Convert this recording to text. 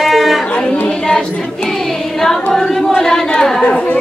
عيني لاش تبكي لا مولانا.